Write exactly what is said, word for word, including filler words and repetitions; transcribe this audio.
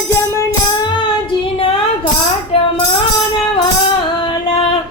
જમનાજીના ઘાટ મારવાલા.